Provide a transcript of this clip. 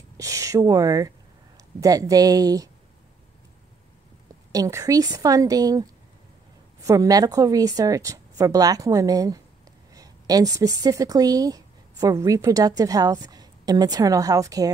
Sure that they increase funding for medical research for Black women and specifically for reproductive health and maternal health care.